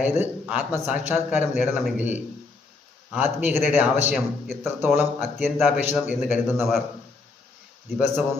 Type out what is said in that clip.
അതായത് ആത്മസാക്ഷാത്കാരം നേടണമെങ്കിൽ ആത്മീയതയുടെ ആവശ്യം എത്രത്തോളം അത്യന്താപേക്ഷിതം എന്ന് കരുതുന്നവർ ദിവസവും.